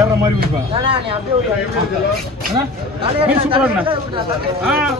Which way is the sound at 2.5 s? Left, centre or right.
Centre.